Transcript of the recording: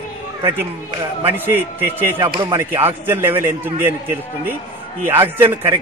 ప్రతి మనిషి టెస్ట్ చేసినప్పుడు మనకి ఆక్సిజన్ లెవెల్ ఎంత ఉంది అని తెలుస్తుంది. ఈ ఆక్సిజన్ కరెక్ట్.